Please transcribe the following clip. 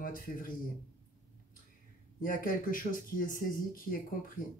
Mois de février. Il y a quelque chose qui est saisi, qui est compris.